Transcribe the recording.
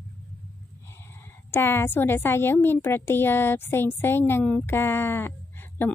ចា សួនរក្សាយើងមានប្រទាលផ្សេងផ្សេងនិងការលំ